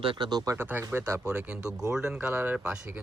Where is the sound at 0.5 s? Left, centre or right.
Right.